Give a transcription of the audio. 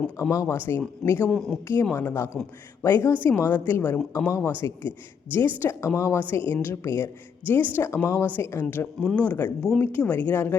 அமாவாசையும் மிகவும் முக்கியமானதாகும். வைகாசி மாதத்தில் வரும் அமாவாசைக்கு ஜேஷ்ட அமாவாசை என்று பெயர். ஜேஷ்ட அமாவாசை அன்று முன்னோர்கள் பூமிக்கு வருகிறார்கள்.